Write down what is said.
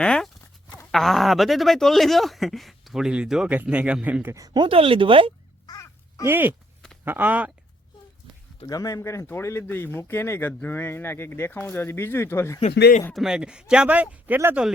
હે, આ બધે તો ભાઈ તોલ લીધો, તોડી લીધો ગદને ગમે એમ કે હું તોલ લીધું ભાઈ એ. હા, તો ગમે એમ કરીને તોડી લીધું. એ મૂકે નહીં ગધું. એના કંઈક દેખાવું તો હજી બીજું તોલ, બે હાથમાં એક. ક્યાં ભાઈ, કેટલા તોલ?